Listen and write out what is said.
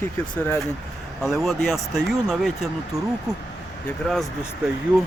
Скільки всередині. Але от я стою на витягнуту руку, якраз достаю.